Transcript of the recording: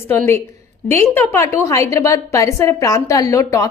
దీంతో పాటు హైదరాబాద్ పరిసర ప్రాంతాల్లో.